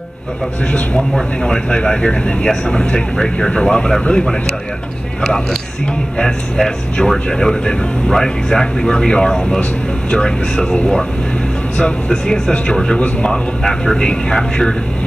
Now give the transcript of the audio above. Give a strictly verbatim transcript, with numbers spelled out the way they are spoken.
But folks, there's just one more thing I want to tell you about here, and then yes, I'm going to take a break here for a while, but I really want to tell you about the C S S Georgia. It would have been right exactly where we are almost during the Civil War. So the C S S Georgia was modeled after a captured